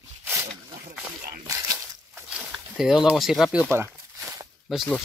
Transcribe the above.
Este video lo hago así rápido para ver si los